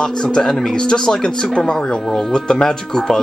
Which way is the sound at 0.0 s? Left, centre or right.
Centre.